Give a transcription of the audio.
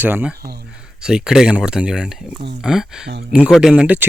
అన్న. సో ఇక్కడే కనపడుతుంది చూడండి. ఇంకోటి ఏంటంటే.